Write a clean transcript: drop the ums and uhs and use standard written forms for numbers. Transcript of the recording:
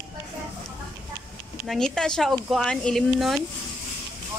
Nangita siya og kuan ilimnon.